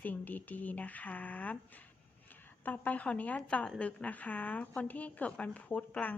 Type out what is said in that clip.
สิ่งดีๆนะคะ ต่อไปขออนุญาตเจาะลึกนะคะ คนที่เกิดวันพุธกลาง